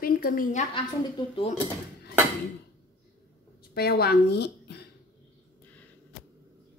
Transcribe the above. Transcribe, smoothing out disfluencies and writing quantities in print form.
Ke minyak langsung ditutup supaya wangi.